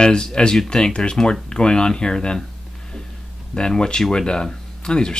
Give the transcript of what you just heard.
As you'd think. There's more going on here than what you would. Oh, these are